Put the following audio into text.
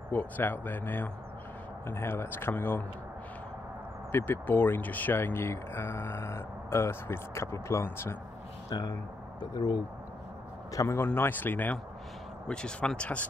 What's out there now and how that's coming on. Be a bit boring just showing you earth with a couple of plants in it, but they're all coming on nicely now, which is fantastic.